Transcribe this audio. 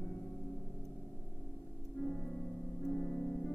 (no speech)